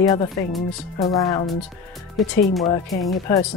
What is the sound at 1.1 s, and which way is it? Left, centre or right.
Speech, centre.